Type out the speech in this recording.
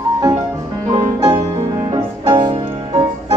(no speech)